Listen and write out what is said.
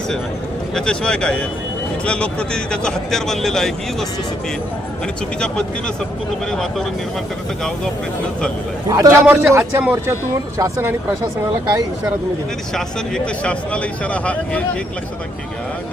आहे. याच्याशिवाय काय आहे? इथला लोकप्रतिनिधी त्याचा हत्यार बनलेला आहे, ही वस्तुस्थिती आहे. आणि चुकीच्या पद्धतीनं संपूर्णपणे वातावरण निर्माण करण्याचा गावगाव प्रयत्न चाललेला आहे. आजच्या मोर्चातून शासन आणि प्रशासनाला काय इशारा तुम्ही दिला? नाही, शासन एक तर शासनाला इशारा हा एक लक्षात आणखी घ्या.